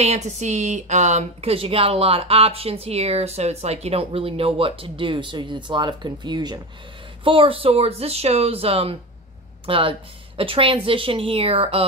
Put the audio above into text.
Fantasy, because you got a lot of options here, so it's like you don't really know what to do, so it's a lot of confusion. Four of Swords, this shows a transition here.